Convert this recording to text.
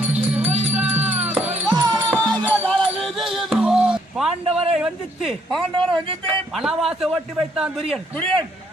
பாண்டவரை வஞ்சித்து பாண்டவரை வஞ்சித்து வனவாச ஓட்டி வைத்தான் துரியன். துரியன்.